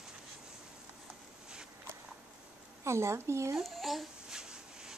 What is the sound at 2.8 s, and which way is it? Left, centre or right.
Speech, right.